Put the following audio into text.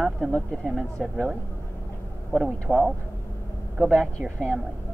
And looked at him and said, "Really? What are we, 12? Go back to your family.